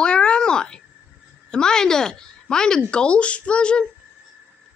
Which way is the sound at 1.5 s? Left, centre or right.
Centre.